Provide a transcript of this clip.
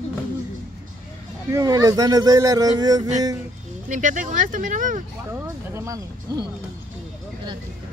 Cómo lo están haciendo la Rocío, sí. Límpiate con esto, mira, mamá. Gracias, mami.